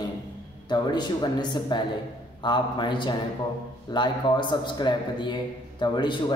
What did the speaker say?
तो वीडियो शुरू करने से पहले आप हमारे चैनल को लाइक और सब्सक्राइब कर दिए। तो वीडियो शुरू।